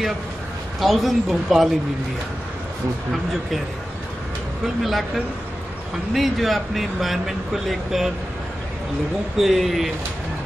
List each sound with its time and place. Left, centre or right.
0.7 s speech: centre
4.8 s speech: centre
9.4 s speech: centre